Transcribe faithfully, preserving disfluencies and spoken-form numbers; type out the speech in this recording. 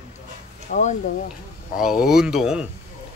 어은동이요. 아, 어은동.